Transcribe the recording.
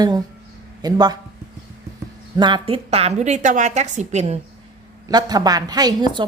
1 เห็นบ่ น่าติดตามอยู่เด้ แต่ว่าจักสิเป็นรัฐบาลไทยหรือ ส